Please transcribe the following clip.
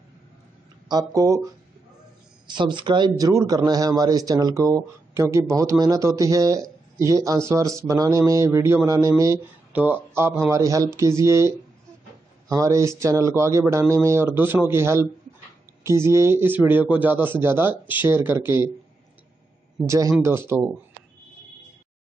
आपको सब्सक्राइब ज़रूर करना है हमारे इस चैनल को, क्योंकि बहुत मेहनत होती है ये आंसर्स बनाने में, वीडियो बनाने में। तो आप हमारी हेल्प कीजिए हमारे इस चैनल को आगे बढ़ाने में और दूसरों की हेल्प कीजिए इस वीडियो को ज़्यादा से ज़्यादा शेयर करके। जय हिंद दोस्तों।